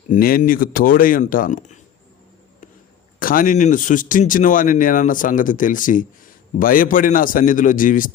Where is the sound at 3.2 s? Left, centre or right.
Left.